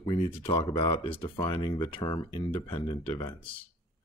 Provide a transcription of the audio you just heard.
We need to talk about is defining the term independent events.